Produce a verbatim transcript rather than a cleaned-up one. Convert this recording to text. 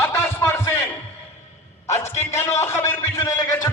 সাতাশ পার্সেন্ট। আজকে কেন ওয়াকফের পিছনে লেগেছে?